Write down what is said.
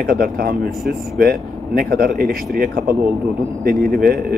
Ne kadar tahammülsüz ve ne kadar eleştiriye kapalı olduğunun delili ve